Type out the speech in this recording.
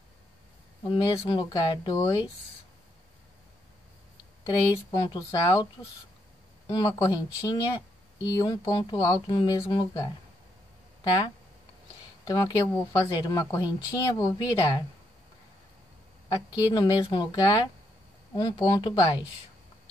No mesmo lugar, dois, três pontos altos, uma correntinha e um ponto alto no mesmo lugar, tá? Então, aqui eu vou fazer uma correntinha, vou virar. Aqui no mesmo lugar, um ponto baixo.